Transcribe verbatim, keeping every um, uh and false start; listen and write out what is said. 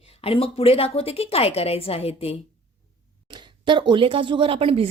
आणि मग पुढे दाखवते की काय करायचं आहे ते. तर ओले काजूगर आपण भिज.